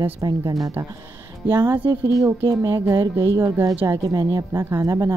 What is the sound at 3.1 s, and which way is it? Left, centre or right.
Speech, right.